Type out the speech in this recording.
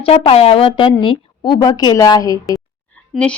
पायावर त्यांनी उभं केलं आहे.